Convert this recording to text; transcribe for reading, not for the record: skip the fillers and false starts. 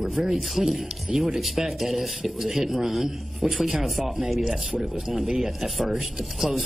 Were very clean. You would expect that if it was a hit and run, which we kind of thought maybe that's what it was going to be at first, the clothes.